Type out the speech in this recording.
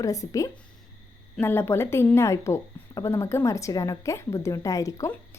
Recipe നല്ലപോലെ തിന്നായിപ്പോവും. അപ്പോൾ നമുക്ക് മറിച്ചിടാനൊക്കെ ബുദ്ധിമുട്ടായിരിക്കും.